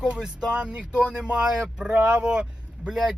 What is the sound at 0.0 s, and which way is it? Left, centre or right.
Speech, right.